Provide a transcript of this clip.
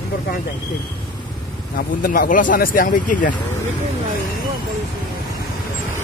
Ngapunten Pak, kula sanes tiyang mriki ya. Niku polisi.